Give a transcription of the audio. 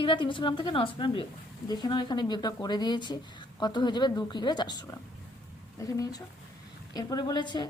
কিগ্রা 300 গ্রাম থেকে 900 গ্রাম বিয়োগ। দেখে নাও, এখানে বিয়োগটা করে দিয়েছি, কত হয়ে যাবে? 2 কিগ্রা 400 গ্রাম। দেখে নিয়েছো। এরপরে বলেছে